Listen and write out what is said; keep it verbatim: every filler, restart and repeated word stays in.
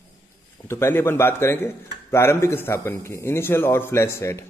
तो पहले अपन बात करेंगे प्रारंभिक स्थापन की, इनिशियल और फ्लैश सेट।